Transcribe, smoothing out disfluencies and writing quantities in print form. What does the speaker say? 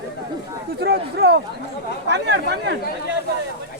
दुसरो दुसरो, पाणी आण, पाणी आण.